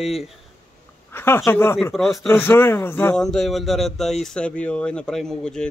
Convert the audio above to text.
Životni prostor. Razumemo, znam. I onda je valjda red da i sebi napravimo ugođaj.